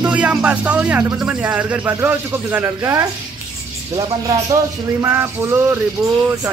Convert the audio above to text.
Untuk yang pastolnya teman-teman ya, harga dibanderol cukup dengan harga 850.000 saja.